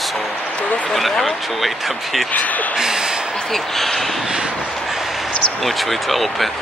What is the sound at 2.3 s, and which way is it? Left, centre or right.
Speech, left.